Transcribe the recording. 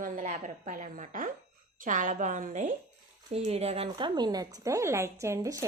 150 రూపాయలు అనమాట. చాలా బాగుంది. ఈ వీడియో కనుక మీకు నచ్చితే లైక్ చేయండి.